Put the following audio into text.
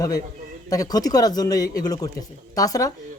তাকে ক্ষতি করার জন্য এগুলো করতেছে। তাছাড়া।